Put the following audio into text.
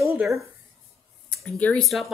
Shoulder. And Gary stopped